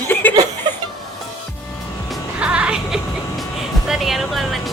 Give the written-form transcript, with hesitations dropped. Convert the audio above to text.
Hi สวัสดีค่ะทุกคนวันนี้